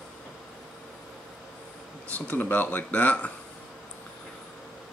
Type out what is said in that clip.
Something about like that.